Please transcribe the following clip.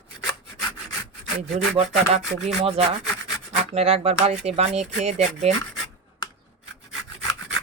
এই ঝুরি ভর্তাটা খুবই মজা, আপনারা একবার বাড়িতে বানিয়ে খেয়ে দেখবেন।